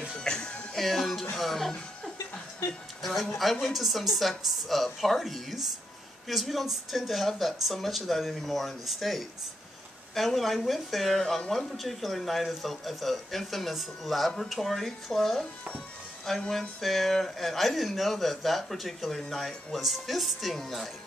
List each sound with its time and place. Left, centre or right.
0.2 s music: centre
1.3 s speech: centre
3.0 s speech: centre